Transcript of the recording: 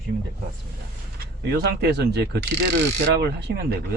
주시면 될 것 같습니다. 이 상태에서 이제 거치대를 결합을 하시면 되고요.